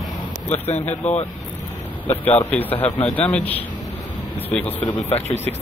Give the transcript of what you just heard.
Left hand headlight. Left guard appears to have no damage. This vehicle's fitted with factory 6.